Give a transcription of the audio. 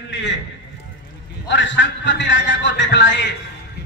लिए और शंखपति राजा को दिखलाए।